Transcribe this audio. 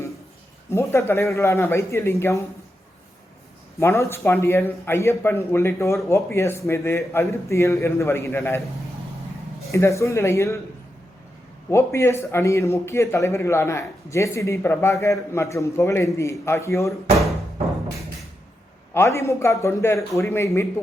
மூத்த தலைவர்களான வைத்தியலிங்கம், மனோஜ் பாண்டியன், ஐயப்பன் உள்ளிட்டோர் ஓபிஎஸ் மீது அதிருப்தியில் இருந்து வருகின்றனர். இந்த சூழ்நிலையில் ஓபிஎஸ் அணியின் முக்கிய தலைவர்களான ஜேசிடி பிரபாகர் மற்றும் புகழேந்தி ஆகியோர் அதிமுக தொண்டர் உரிமை மீட்பு.